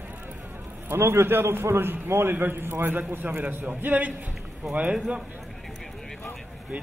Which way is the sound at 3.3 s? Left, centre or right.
Right.